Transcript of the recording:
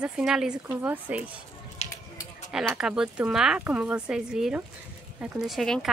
Eu finalizo com vocês. Ela acabou de tomar, como vocês viram. Mas quando eu chegar em casa,